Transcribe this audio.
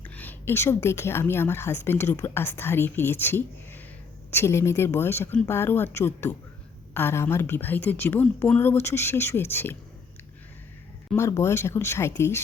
এসব দেখে আমি আমার হাজব্যান্ডের উপর আস্থা হারিয়ে ফেলেছি। ছেলে মেয়েদের বয়স এখন 12 আর 14, আর আমার বিবাহিত জীবন 15 বছর শেষ হয়েছে। আমার বয়স এখন 37।